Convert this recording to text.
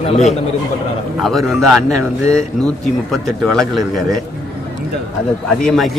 அவர் வந்து அண்ணன் வந்து 138 வழக்கில் இருக்காரு. அதை அதிகமாக்கி.